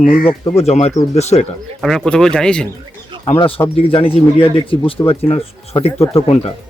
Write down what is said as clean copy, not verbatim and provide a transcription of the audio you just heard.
মূল বক্তব্য জমায়েতের উদ্দেশ্য এটা। আপনারা কোথাও কোথাও জানিয়েছেন? আমরা সব দিকে জানিয়েছি, মিডিয়া দেখছি, বুঝতে পারছি না সঠিক তথ্য কোনটা।